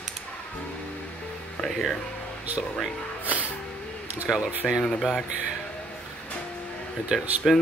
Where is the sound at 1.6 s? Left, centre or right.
Centre.